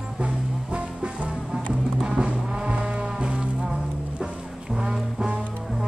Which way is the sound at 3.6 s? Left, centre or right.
Centre.